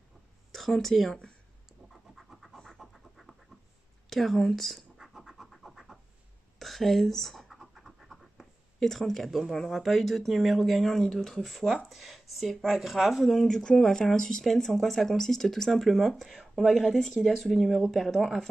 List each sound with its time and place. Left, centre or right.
0.5 s speech: centre
2.1 s scratch: centre
2.8 s a sound: centre
4.1 s speech: centre
4.9 s scratch: centre
9.4 s speech: centre
13.2 s speech: centre